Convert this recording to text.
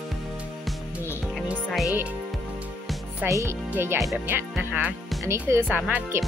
นี่อันนี้ไซส์ใหญ่ๆแบบเนี้ยนะคะ อันนี้คือสามารถเก็บ